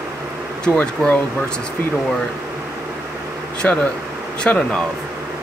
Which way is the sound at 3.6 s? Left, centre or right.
Centre.